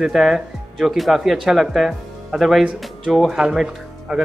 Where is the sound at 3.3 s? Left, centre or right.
Centre.